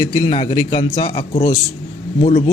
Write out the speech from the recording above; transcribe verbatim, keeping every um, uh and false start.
येथील नागरिकांचा आक्रोश. मूलभूत.